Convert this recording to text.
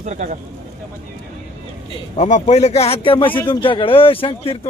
मामा, पहिले काय हात काय म्हशी तुमच्याकडं? शंख तीर्थ.